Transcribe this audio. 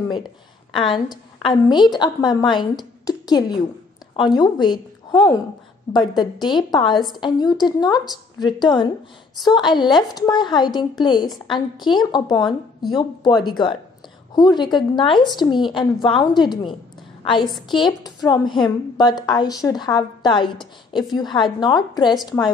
And I made up my mind to kill you on your way home. But the day passed and you did not return, so I left my hiding place and came upon your bodyguard, who recognized me and wounded me. I escaped from him, but I should have died if you had not dressed my